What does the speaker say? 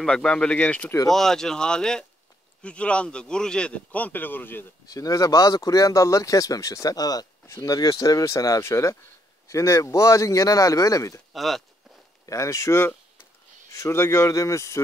Bak ben böyle geniş tutuyorum. Bu ağacın hali hücrandı, kurucuydu. Komple kurucuydu. Şimdi mesela bazı kuruyan dalları kesmemişsin sen. Evet. Şunları gösterebilirsen abi şöyle. Şimdi bu ağacın genel hali böyle miydi? Evet. Yani şurada gördüğümüz